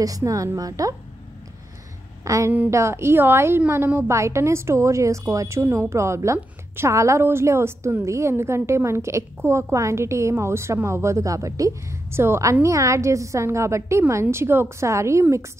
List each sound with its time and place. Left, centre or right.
0.0 s a woman's voice: right
2.2 s a woman's voice: right
12.1 s a woman's voice: right